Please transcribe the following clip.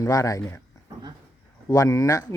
ว่าอะไรเนี่ย วันนะ